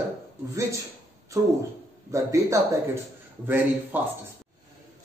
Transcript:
Which throws the data packets very fast speed.